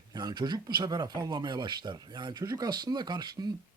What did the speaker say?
Yani çocuk bu sefer afallamaya başlar. Yani çocuk aslında karşının